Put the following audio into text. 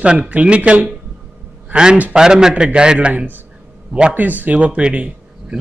On clinical and spirometric guidelines, what is COPD?